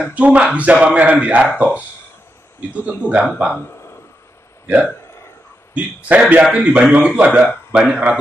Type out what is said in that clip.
Cuma bisa pameran di Artos, itu tentu gampang. Ya, saya yakin di Banyuwangi itu ada banyak.